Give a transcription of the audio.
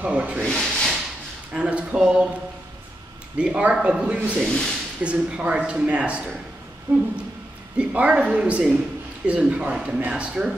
Poetry, and it's called The Art of Losing Isn't Hard to Master. The art of losing isn't hard to master.